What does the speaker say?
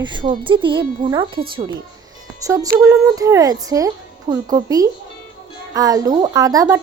সবজি দিয়ে ভুনা খিচুড়ি। সবজিগুলোর মধ্যে রয়েছে ফুলকপি, আলু, আদা বাটা।